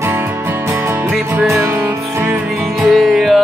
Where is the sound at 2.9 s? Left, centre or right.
Centre.